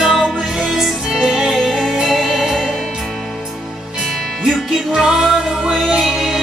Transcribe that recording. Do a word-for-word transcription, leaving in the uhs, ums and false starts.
Always there. You can run away.